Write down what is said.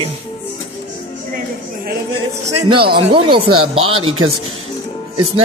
You're gonna go for the head of it? It's the same. No, I'm going to go for that body because it's